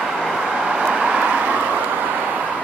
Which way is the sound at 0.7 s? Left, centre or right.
Right.